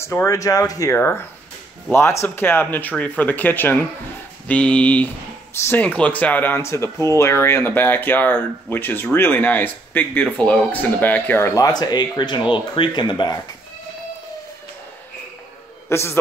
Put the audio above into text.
Storage out here, lots of cabinetry for the kitchen. The sink looks out onto the pool area in the backyard, which is really nice. Big, beautiful oaks in the backyard. Lots of acreage and a little creek in the back. This is the